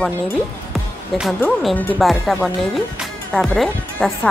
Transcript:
ବନେଇବି। ଦେଖନ୍ତୁ, ମୁଁ ଏମିତି 12ଟା ବନେଇବି। ତାପରେ ତା।